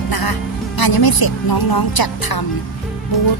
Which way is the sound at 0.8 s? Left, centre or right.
Left.